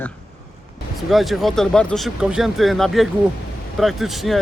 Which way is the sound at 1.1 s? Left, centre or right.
Centre.